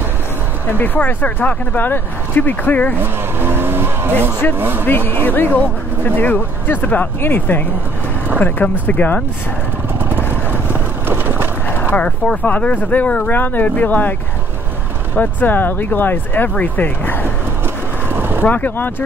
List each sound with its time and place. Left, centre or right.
0.7 s speech: left
3.0 s speech: right
4.8 s speech: left
10.0 s vehicle: right
12.4 s speech: centre
15.1 s speech: left
18.1 s vehicle: right
18.4 s speech: left